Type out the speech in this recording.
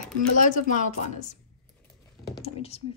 Loads of Mildliners. Let me just move.